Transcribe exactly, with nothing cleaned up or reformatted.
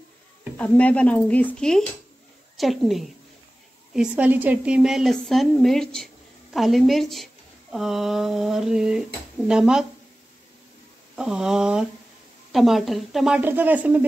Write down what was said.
अब मैं बनाऊंगी इसकी चटनी। इस वाली चटनी में लहसुन, मिर्च, काली मिर्च और नमक और टमाटर। टमाटर तो वैसे मैं।